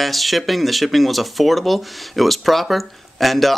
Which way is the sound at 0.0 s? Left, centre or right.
Centre.